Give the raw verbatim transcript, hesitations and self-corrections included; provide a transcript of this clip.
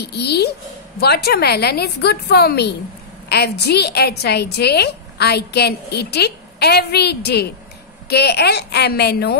E, watermelon is good for me. F G H I J, I can eat it every day. K L M N O.